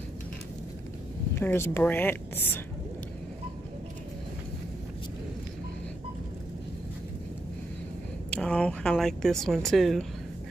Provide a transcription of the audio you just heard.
There's Bratz. Oh, I like this one too.